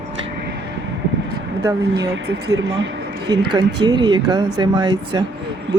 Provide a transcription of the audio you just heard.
Вдалині оце фірма Фінкантьєрі, яка займається.